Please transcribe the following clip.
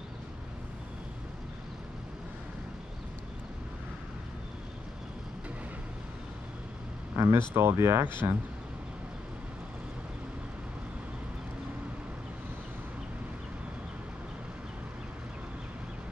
I missed all the action.